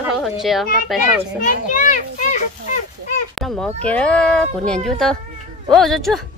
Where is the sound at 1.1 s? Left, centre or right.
Left.